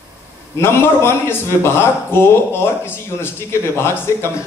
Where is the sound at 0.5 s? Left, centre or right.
Left.